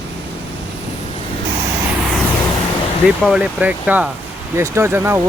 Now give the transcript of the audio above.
ದೀಪಾವಳಿ ಪ್ರಯುಕ್ತ ಎಷ್ಟೋ ಜನ.